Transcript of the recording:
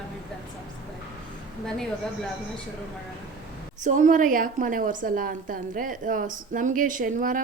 Comment and subscribe. ಬನ್ನಿ, ಇವಾಗ ಬ್ಲಾಗ್ನ ಶುರು ಮಾಡೋಣ. ಸೋಮವಾರ ಯಾಕೆ ಮನೆ ಒರೆಸಲ್ಲ ಅಂತ ಅಂದರೆ, ನಮಗೆ ಶನಿವಾರ.